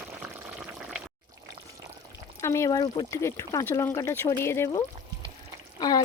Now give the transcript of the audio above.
আমি এবার উপর থেকে একটু কাঁচা লঙ্কাটা ছড়িয়ে দেব। আর।